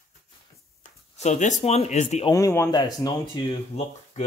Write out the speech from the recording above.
So this one is the only one that is known to look good.